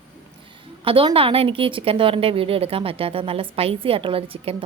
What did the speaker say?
അതുകൊണ്ടാണ് എനിക്ക് ഈ ചിക്കൻ തോരന്റെ വീഡിയോ എടുക്കാൻ പറ്റാത്തത്. നല്ല സ്പൈസി ആയിട്ടുള്ളൊരു ചിക്കൻ.